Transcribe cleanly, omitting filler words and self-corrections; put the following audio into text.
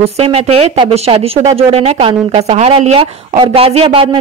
गुस्से में थे, तब इस शादीशुदा जोड़े ने कानून का सहारा लिया और गाजियाबाद में।